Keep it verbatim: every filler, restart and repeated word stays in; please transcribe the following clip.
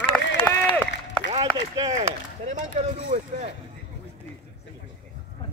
Grande Ste! Se ne mancano due, Ste!